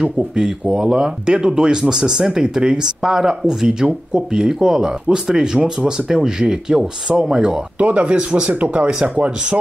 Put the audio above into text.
Copia e cola. Dedo 2 no 63, para o vídeo, copia e cola. Os três juntos você tem o G, que é o Sol maior. Toda vez que você tocar esse acorde Sol